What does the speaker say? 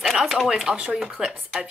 And as always, I'll show you clips of